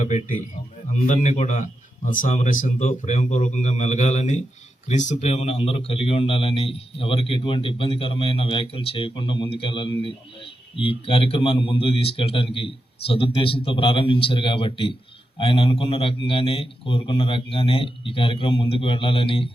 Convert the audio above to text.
పెట్టి అందరినీ కూడా మత సామరస్యంతో ప్రేమపూర్వకంగా మెలగాలని, క్రీస్తు ప్రేమను అందరూ కలిగి ఉండాలని, ఎవరికి ఎటువంటి ఇబ్బందికరమైన వ్యాఖ్యలు చేయకుండా ముందుకెళ్లాలని ఈ కార్యక్రమాన్ని ముందుకు తీసుకెళ్ళడానికి సదుద్దేశంతో ప్రారంభించారు. కాబట్టి ఆయన అనుకున్న రకంగానే, కోరుకున్న రకంగానే ఈ కార్యక్రమం ముందుకు వెళ్ళాలని.